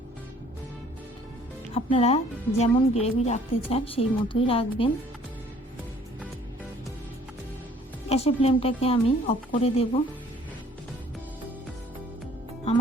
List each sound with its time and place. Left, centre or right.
1.7 s a woman's voice: left
8.1 s a woman's voice: left
12.7 s music: left